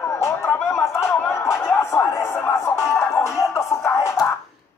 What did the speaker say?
Otra vez mataron al payaso. Parece masoquista cogiendo su cajeta.